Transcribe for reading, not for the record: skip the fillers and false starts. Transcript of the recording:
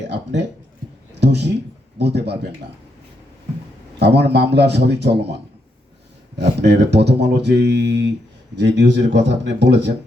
আপনি দোষী বলতে পারবেন না। আমার মামলা সবই চলমান। আপনার প্রথম আলো যে নিউজের কথা আপনি বলেছেন।